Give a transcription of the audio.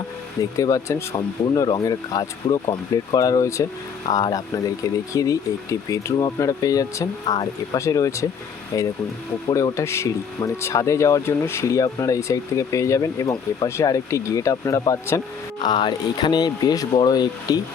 দেখতে পাচ্ছেন সম্পূর্ণ রঙের কাজ পুরো কমপ্লিট করা রয়েছে। আর আপনাদেরকে দেখিয়ে দিই, একটি বেডরুম আপনারা পেয়ে যাচ্ছেন। আর এপাশে রয়েছে এই দেখুন উপরে ওঠার সিঁড়ি, মানে ছাদে যাওয়ার জন্য সিঁড়ি আপনারা এই সাইড থেকে পেয়ে যাবেন এবং এপাশে আরেকটি গেট আপনারা পাচ্ছেন। আর এখানে বেশ বড় একটি